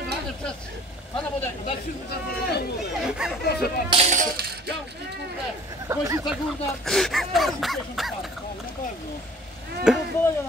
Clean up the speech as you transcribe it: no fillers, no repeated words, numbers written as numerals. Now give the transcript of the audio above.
Brane przez pana Młodego. Za 300. Proszę bardzo. Działki, kurde, Kozica Górna, 180 par. Tak, na pewno. Pozwolenia.